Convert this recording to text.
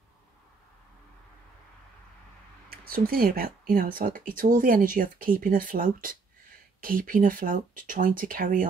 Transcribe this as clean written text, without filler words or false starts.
Something here about, you know, it's like it's all the energy of keeping afloat, trying to carry